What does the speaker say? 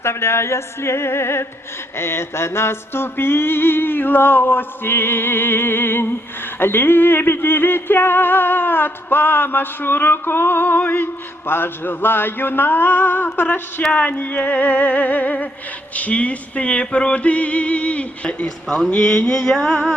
Оставляя след, это наступила осень. Лебеди летят, помашу рукой, пожелаю на прощание чистые пруды исполнения.